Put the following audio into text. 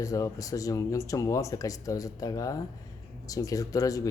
그래서 벌써 지금 0.5A까지 떨어졌다가 지금 계속 떨어지고.